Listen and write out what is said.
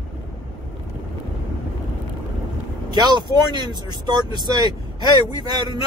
Californians are starting to say, hey, we've had enough.